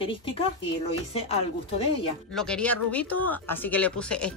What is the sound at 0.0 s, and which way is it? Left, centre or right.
Speech, centre.